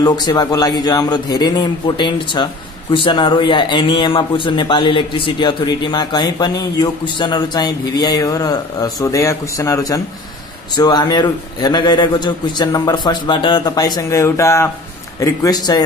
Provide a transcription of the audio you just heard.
लोकसेवाको लागि जो हाम्रो धेरै नै इम्पोर्टेन्ट छ क्वेसनहरू या एनइएमा पुछ्छ, नेपाल इलेक्ट्रिसिटी अथोरिटीमा कहीँ पनि यो क्वेसनहरू चाहिँ भिभिआई हो र सोधेका क्वेसनहरू छन्। सो हामीहरू हेर्न गइरहेको छौँ क्वेसन नम्बर फर्स्टबाट। तपाईसँग एउटा रिक्वेस्ट छ।